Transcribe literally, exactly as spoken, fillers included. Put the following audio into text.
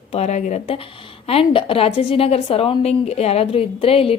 ಆಗಿರುತ್ತೆ. And Rajajinagar surrounding ಯಾರಾದರೂ ಇದ್ದರೆ ಇಲ್ಲಿ.